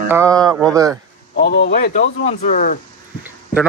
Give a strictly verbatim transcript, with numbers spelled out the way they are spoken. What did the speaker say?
Uh, well, they're... Although, wait, those ones are... They're not.